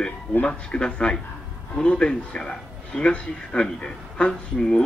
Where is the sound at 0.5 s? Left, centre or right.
Centre.